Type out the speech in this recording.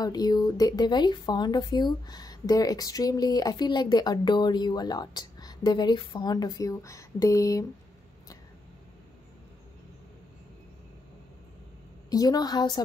You, they're very fond of you. They're extremely, I feel like they adore you a lot. They're very fond of you. They, you know how